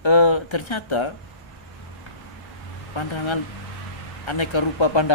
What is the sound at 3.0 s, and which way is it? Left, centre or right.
Speech, left.